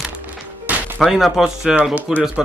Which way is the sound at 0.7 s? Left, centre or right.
Centre.